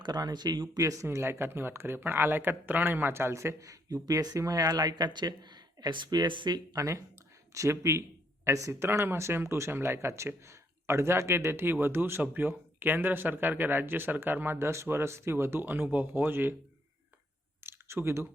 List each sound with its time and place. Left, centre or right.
0.2 s speech: right
1.1 s speech: right
4.0 s speech: right
6.1 s speech: right
6.7 s speech: right
8.7 s speech: right
17.6 s a sound: right